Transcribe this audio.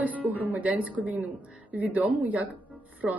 У громадянську війну, відому як Фронда.